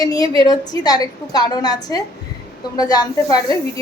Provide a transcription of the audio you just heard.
নিয়ে বেরোচ্ছি তার একটু কারণ আছে, তোমরা জানতে পারবে ভিডিও।